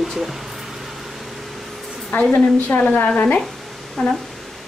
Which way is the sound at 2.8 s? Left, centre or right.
Left.